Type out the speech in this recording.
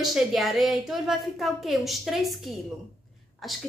Encher de areia, então ele vai ficar o quê? Uns 3 quilos. Acho que